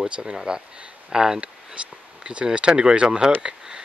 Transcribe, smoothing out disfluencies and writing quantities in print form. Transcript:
Something like that. And considering there's 10 degrees on the hook,